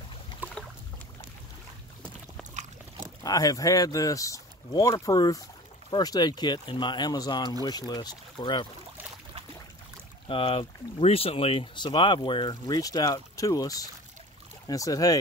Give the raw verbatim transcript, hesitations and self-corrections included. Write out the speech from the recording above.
I have had this waterproof first aid kit in my Amazon wish list forever. Uh, recently, Surviveware reached out to us and said, hey,